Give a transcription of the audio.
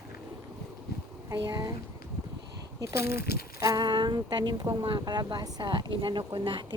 Ayan. Itong ang tanim kong mga kalabasa, inano ko na.